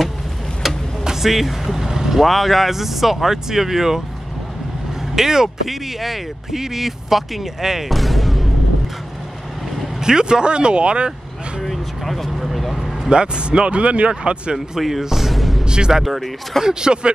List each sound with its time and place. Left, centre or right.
1.0 s a sound: centre
1.3 s speech: centre
2.2 s speech: centre
5.1 s speech: centre
5.7 s speech: centre
7.9 s music: centre
9.9 s speech: right
11.6 s vehicle: centre
13.1 s speech: right
14.8 s speech: centre
15.6 s music: right
16.0 s speech: centre
16.6 s speech: right